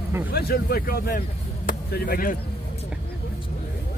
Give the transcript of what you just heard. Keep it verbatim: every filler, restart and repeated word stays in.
Moi, je le vois quand même. Salut ma gueule.